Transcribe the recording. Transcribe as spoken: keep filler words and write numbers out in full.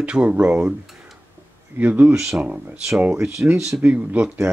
To a road, you lose some of it. So it needs to be looked at.